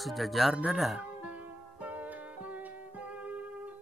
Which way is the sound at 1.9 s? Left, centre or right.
Right.